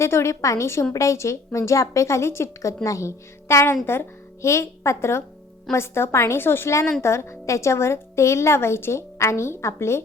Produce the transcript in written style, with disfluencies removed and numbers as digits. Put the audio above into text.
ते थोडी पाणी शिंपडायचे म्हणजे आप्पे खाली चिटकत नाही. त्यानंतर हे पात्र मस्त पाणी शोषल्यानंतर त्याच्यावर तेल लावायचे आणि आपले.